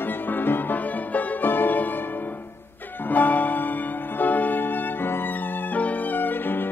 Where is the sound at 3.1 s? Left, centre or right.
Left.